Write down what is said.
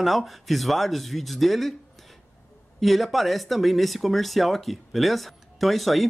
Canal, fiz vários vídeos dele e ele aparece também nesse comercial aqui, beleza? Então é isso aí.